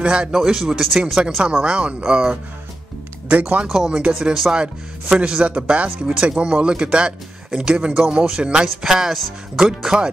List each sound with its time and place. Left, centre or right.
0.0 s speech: right
0.3 s speech: centre
1.4 s speech: centre
3.3 s speech: right
3.6 s speech: centre
5.1 s speech: centre